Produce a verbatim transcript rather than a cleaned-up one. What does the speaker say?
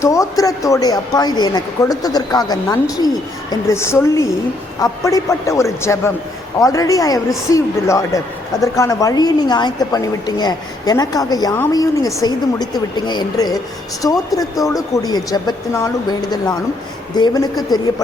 ஸ்தோத்திரத்தோட, அப்பா, இது எனக்கு கொடுத்ததற்காக நன்றி என்று சொல்லி அப்படிப்பட்ட ஒரு ஜெபம். Already I have received, Lord. அதற்கான வழியை நீங்கள் ஆயத்த பண்ணி விட்டீங்க, எனக்காக யாவையும் நீங்கள் செய்து முடித்து விட்டீங்க என்று ஸ்தோத்திரத்தோடு கூடிய ஜெபத்தினாலும் வேண்டுதலினாலும் தேவனுக்கு தெரியப்ப.